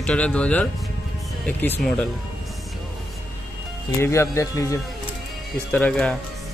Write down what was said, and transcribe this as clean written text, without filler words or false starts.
है, 2021 मॉडल है। ये भी आप देख लीजिए किस तरह का है।